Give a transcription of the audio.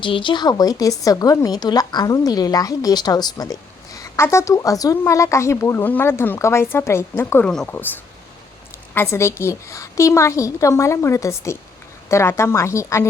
जे जे हवं आहे ते सगळं मी तुला आणून दिलेलं आहे गेस्ट हाऊसमध्ये. आता तू अजून मला काही बोलून मला धमकवायचा प्रयत्न करू नकोस, असं देखील ती माही रमाला म्हणत असते. तर आता माही आणि